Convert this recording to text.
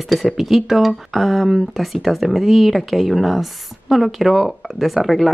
Este cepillito, tacitas de medir, aquí hay unas, no lo quiero desarreglar.